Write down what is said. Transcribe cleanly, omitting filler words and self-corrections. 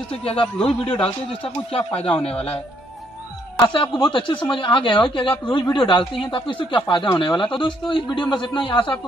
दोस्तों कि अगर आप रोज वीडियो डालते हैं तो इससे आपको क्या फायदा होने वाला है। आशा आपको बहुत अच्छे से समझ आ गया हो कि अगर आप रोज वीडियो डालते हैं तो आपको इससे क्या फायदा होने वाला है। तो दोस्तों इस वीडियो में बस इतना ही। आशा आपको।